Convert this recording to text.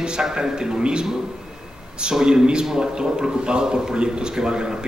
Exactamente lo mismo, soy el mismo actor preocupado por proyectos que valgan la pena.